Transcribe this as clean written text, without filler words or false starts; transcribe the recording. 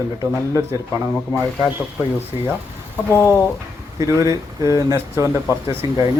കേട്ടോ. നല്ലൊരു ചെരുപ്പാണ്, നമുക്ക് മഴക്കാലത്തൊക്കെ യൂസ് ചെയ്യാം. അപ്പോൾ തിരൂർ നെസ്റ്റോന്റെ പർച്ചേസിങ് കഴിഞ്ഞു.